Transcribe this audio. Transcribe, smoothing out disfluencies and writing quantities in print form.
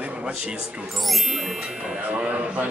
เรียกมันว่าชีส strudel.